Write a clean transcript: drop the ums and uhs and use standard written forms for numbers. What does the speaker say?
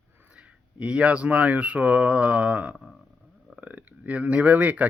І я знаю, що невелика.